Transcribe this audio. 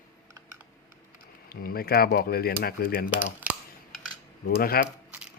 ไม่กล้าบอกเลยเหรียญหนักหรือเหรียญเบา ดูนะครับ